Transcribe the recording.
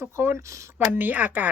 ทุกคน วันนี้อากาศ